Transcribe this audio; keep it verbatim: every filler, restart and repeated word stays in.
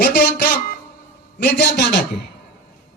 ಒಂದು ಅಂಕ ಮಿರ್ಜಾನ್ ತಂಡಕ್ಕೆ.